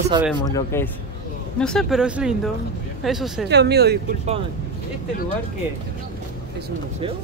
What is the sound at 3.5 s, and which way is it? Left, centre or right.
Speech, right.